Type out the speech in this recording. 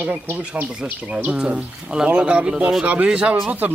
খুবই শান্ত শ্রেষ্ঠ ভাই, বুঝছেন? বড় গাভী হিসাবে বুঝছেন।